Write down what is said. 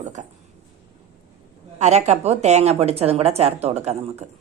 കൊടുക്കാം. 1/2 കപ്പ് തേങ്ങ പൊടിച്ചതും കൂടെ ചേർത്ത് കൊടുക്കാം നമുക്ക്.